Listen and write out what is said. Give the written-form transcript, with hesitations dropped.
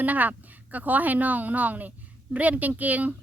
นะคะก็ขอให้น้องๆนี่เรียนเก่งๆ